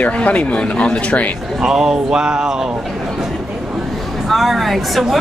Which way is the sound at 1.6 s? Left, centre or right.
Centre.